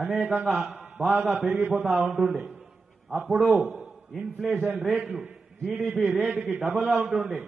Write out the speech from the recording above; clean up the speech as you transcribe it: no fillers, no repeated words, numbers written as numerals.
అనేకంగా బాగా పెరిగిపోతా ఉంటుండే. అప్పుడు ఇన్ఫ్లేషన్ రేట్లు జీడిపి రేటుకి డబుల్గా ఉంటుండే.